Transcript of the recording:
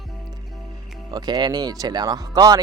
โอเค นี่เสร็จแล้วเนาะก็ใน